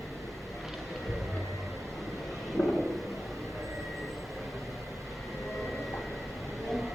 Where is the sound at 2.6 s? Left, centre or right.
Centre.